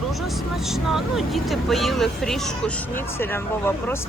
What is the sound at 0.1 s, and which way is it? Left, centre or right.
Speech, centre.